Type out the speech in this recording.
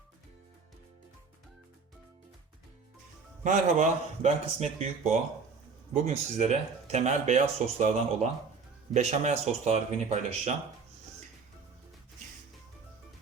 Merhaba, ben Kısmet Büyükboğa. Bugün sizlere temel beyaz soslardan olan beşamel sos tarifini paylaşacağım.